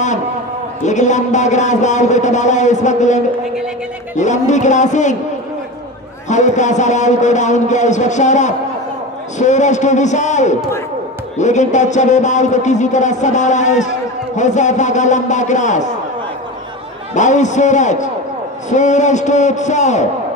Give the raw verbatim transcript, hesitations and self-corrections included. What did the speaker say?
लेकिन लंबा cross ball को टबाला है इस वक्त, लंबी क्रॉसिंग, हल्का सा बॉल को डाउन किया इस वक्त सौरभ। सूरज टू विशाल, लेकिन टच अवे बॉल को किसी तरह संभाला है। हुजैफा का लंबा क्रॉस भाई सूरज, सूरज टू उत्सव।